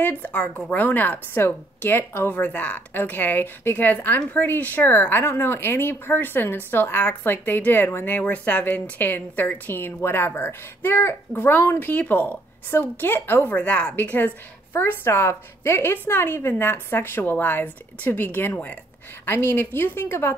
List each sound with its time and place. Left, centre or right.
0.0 s a woman's voice: left
13.4 s a woman's voice: left